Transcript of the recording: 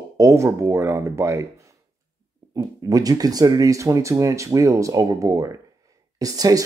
Overboard on the bike. Would you consider these 22-inch wheels overboard? It's taste.